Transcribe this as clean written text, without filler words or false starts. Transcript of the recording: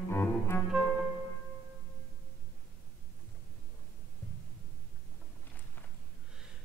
(no speech)